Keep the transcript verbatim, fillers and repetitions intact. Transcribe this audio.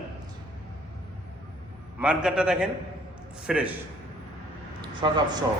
মাডগার্ডটা দেখেন, ফ্রেশ, শকআপ সহ।